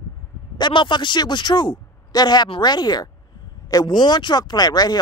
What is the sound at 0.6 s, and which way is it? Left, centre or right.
Speech, left.